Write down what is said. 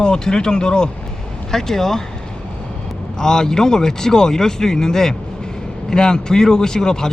들을 정도로 할게요. 아, 이런 걸 왜 찍어 이럴 수도 있는데 그냥 브이로그식으로 봐주.